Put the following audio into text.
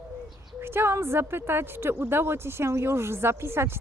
Chciałam zapytać, czy udało Ci się już zapisać